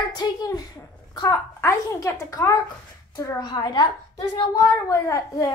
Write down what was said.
Taking car, I can't get the car to their hideout. There's no waterway there.